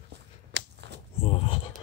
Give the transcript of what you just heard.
Wow.